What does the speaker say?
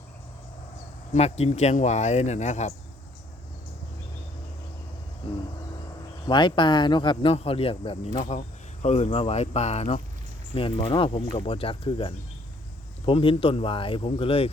มักกินแกงหวายน่ะนะครับ หวายป่าเนาะครับเนาะเขาเรียกแบบนี้เนาะเขาเอิ้นว่าหวายป่าเนาะ แม่นบ่เนาะผมก็บ่จักคือกัน ผมเห็นต้นหวายผมก็เลย